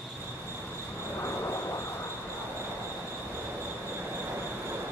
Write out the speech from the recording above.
(no speech)